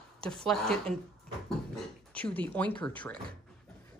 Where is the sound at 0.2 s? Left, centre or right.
Centre.